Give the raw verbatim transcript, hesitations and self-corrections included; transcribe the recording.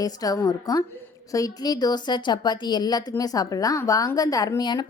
டேஸ்ட்டாகவும் இருக்கும். ஸோ இட்லி, தோசை, சப்பாத்தி எல்லாத்துக்குமே சாப்பிட்லாம். வாங்க, அந்த அருமையான.